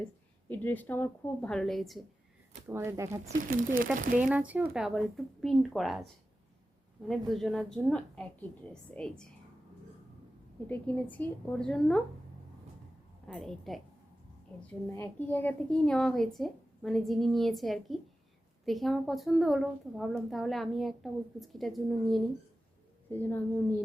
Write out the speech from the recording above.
এই ড্রেসটা আমার খুব ভালো লেগেছে, তোমাদের দেখাচ্ছি। কিন্তু এটা প্লেন আছে, ওটা আবার একটু প্রিন্ট করা আছে, মানে দুজনের জন্য একই ড্রেস। এই যে এটা কিনেছি ওর জন্য, আর এটা এর জন্য একই জায়গা থেকেই নেওয়া হয়েছে, মানে যিনি নিয়েছে আর কি। দেখে আমার পছন্দ হলো, তো ভাবলাম তাহলে আমি একটা ওই পুচকিটার জন্য নিয়ে নিই, সেই জন্য আমিও নিয়ে।